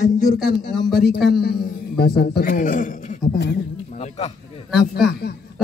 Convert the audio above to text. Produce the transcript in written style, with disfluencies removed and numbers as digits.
Anjurkan memberikan bahasa tenu apa? Nafkah. Nafkah.